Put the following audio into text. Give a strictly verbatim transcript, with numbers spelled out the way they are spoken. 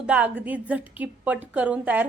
अगदी झटकीपट करून तयार.